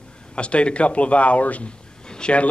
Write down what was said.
I stayed a couple of hours, and she had a